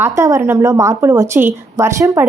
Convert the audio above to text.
వాతావరణంలో మార్పులు వచ్చి వర్షం పడే.